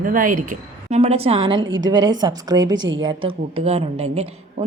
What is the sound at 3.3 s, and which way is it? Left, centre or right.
A woman's voice, right.